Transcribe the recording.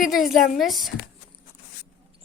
İzlenmiş.